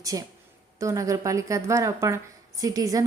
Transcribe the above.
છે. તો નગરપાલિકા દ્વારા પણ સિટીઝન.